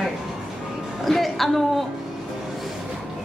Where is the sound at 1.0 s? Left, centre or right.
Centre.